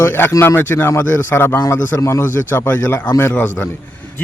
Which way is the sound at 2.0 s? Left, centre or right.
Left.